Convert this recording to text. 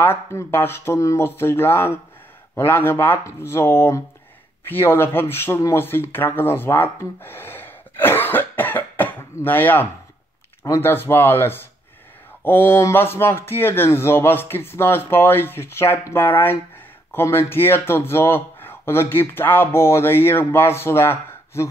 Warten, ein paar Stunden musste ich lange warten, so 4 oder 5 Stunden musste ich im Krankenhaus warten. Naja, und das war alles. Und was macht ihr denn so? Was gibt's Neues bei euch? Schreibt mal rein, kommentiert und so. Oder gebt Abo oder irgendwas oder sucht.